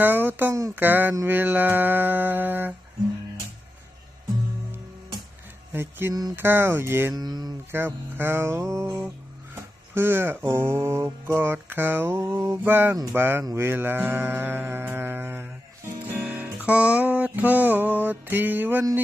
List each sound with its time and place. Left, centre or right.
0.0 s music: right
5.7 s music: right
7.1 s speech: right
7.7 s music: right